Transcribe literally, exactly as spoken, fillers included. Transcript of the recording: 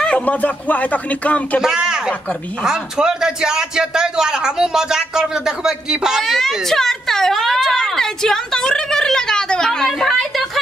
त मजाक हुआ है तखनी काम के मजाक करबी। हम छोड़ दै छी आ छियै तै दुआरे हमहूँ मजाक करबै त देखबै की भारी हेतै। छोड़तै हम छोड़ दै छी, हम त उर्री मुर्री लगा देबै। हमर भाई।